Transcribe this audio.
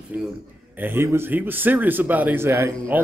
Feel me? And he was serious about it. He said,